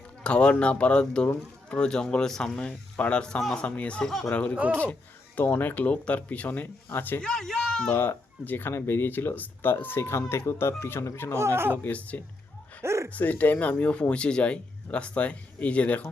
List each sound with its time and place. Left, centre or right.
0.2 s speech: centre
4.3 s speech: centre
7.2 s speech: centre
7.9 s speech: left
11.3 s speech: right
11.8 s speech: centre
12.8 s a sound: right
13.1 s speech: left